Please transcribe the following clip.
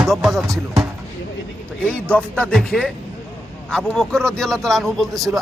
দফ বাজাচ্ছিল। তো এই দফটা দেখে আবু বকর রাদিয়াল্লাহু তাআলা আনহু বলতেছিল,